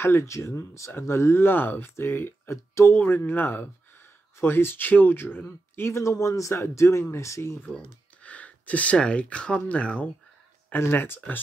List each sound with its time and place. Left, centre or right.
0.0 s speech: left
8.2 s a sound: centre
8.9 s speech: centre
10.7 s speech: left